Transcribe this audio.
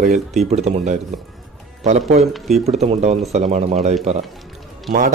തീപിടുത്തമുണ്ടായിരുന്നു. പലപ്പോഴും തീപിടുത്തമുണ്ടാവുന്ന സ്ഥലമാണ് മാടായിപ്പാറ.